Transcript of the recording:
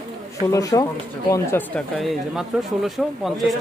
1650 টাকা। এই যে মাত্র 1650।